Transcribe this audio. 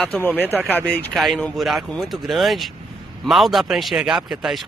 Exato momento eu acabei de cair num buraco muito grande. Mal dá pra enxergar porque tá escuro.